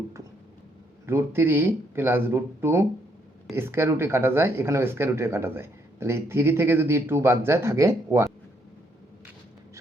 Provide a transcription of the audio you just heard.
Two root three plus root two square রুটে কাটা যায়, এখানেও স্কোয়ার রুটে কাটা যায়। তাহলে থ্রি থেকে যদি টু বাদ যায়, থাকে ওয়ান।